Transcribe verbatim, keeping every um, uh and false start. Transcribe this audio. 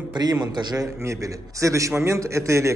при монтаже мебели. Следующий момент — это электрика.